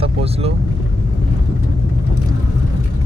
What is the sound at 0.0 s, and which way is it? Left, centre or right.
Vehicle, centre.